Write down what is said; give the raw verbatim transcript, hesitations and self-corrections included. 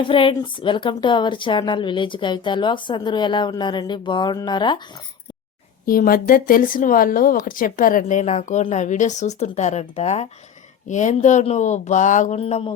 Friends, welcome to our channel Village Kavitha Vlogs. అందరూ ఎలా ఉన్నారండి? బాగున్నారా? ఈ మధ్య తెలిసిన వాళ్ళు ఒకటి చెప్పారండి నాకు, నా వీడియోస్ చూస్తుంటారంట. ఏందో నువ్వు బాగున్న.